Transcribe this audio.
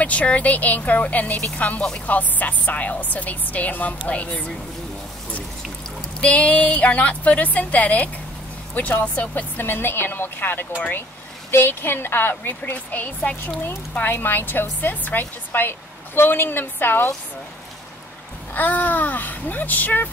Mature, they anchor and they become what we call sessile, so they stay in one place. They reproduce? They are not photosynthetic, which also puts them in the animal category. They can reproduce asexually by mitosis, right? Just by cloning themselves. I'm not sure if